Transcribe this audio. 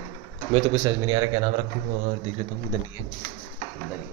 मैं तो कुछ समझ में नहीं आ रहा क्या नाम रखूँ, और देख लेता हूँ इधर नहीं है, इधर नहीं।